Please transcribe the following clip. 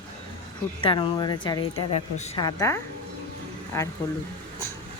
ফুটতে আরম্ভ করেছে। আর এটা দেখো সাদা আর হলুদ।